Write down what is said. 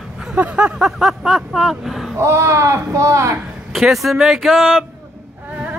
Oh, fuck! Kiss and make up!